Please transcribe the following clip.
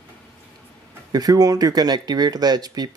If you want, you can activate the HP